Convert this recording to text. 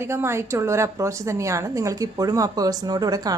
ആയിട്ടുള്ള ഒരു അപ്രോച്ച് തന്നെയാണ് നിങ്ങൾക്ക് ഇപ്പോഴും ആ പേഴ്സണോട് ഇവിടെ കാണാൻ.